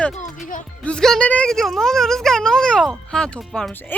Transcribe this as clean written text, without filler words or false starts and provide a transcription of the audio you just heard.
Rüzgar nereye gidiyor? Ne oluyor Rüzgar, ne oluyor? Ha, top varmış.